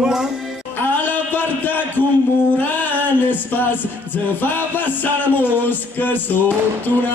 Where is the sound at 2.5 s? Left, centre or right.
Left.